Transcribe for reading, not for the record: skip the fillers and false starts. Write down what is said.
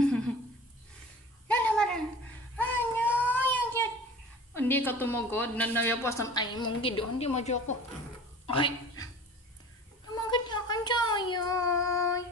Nana marah. Ayo, yang cute. Hindi ka tumugod. Nanayapasan ay mong gido. Hindi maju aku. Ay. Tumugod ya kan, Joy.